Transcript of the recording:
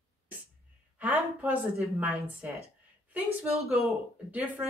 Have a positive mindset. Things will go different.